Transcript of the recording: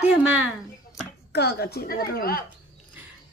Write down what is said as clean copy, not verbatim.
Tiag mas. Koj kav tsij ua rau.